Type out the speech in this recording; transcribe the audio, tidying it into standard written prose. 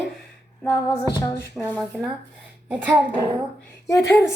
Daha fazla çalışmıyor makine. Yeter diyor. Yeter.